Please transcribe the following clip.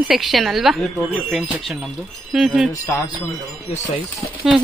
Section ಅಲ್ವಾ? ಇದು totally frame section ನಮ್ದು. Starts from this size.